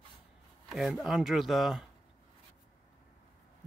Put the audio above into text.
And under the